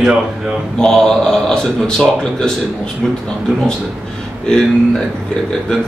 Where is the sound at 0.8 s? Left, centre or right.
Centre.